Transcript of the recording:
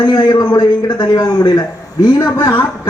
தண்ணி வாங்கிடலாம் போல, இவங்க கிட்ட தண்ணி வாங்க முடியல. வீணா போய்.